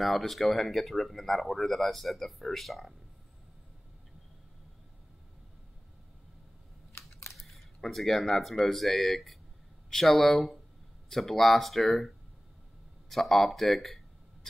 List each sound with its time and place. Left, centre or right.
0.0 s speech: centre
6.9 s camera: left
7.3 s speech: centre
13.1 s speech: centre